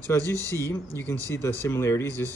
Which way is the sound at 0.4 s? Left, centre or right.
Centre.